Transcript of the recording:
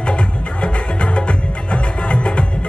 (no speech)